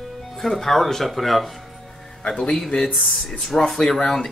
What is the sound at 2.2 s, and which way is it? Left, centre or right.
Speech, left.